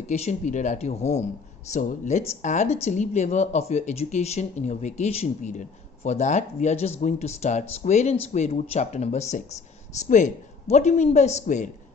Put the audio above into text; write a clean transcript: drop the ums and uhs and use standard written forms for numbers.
Vacation period at your home. So let's add the chili flavor of your education in your vacation period. For that, we are just going to start square and square root chapter number 6. Square. What do you mean by square?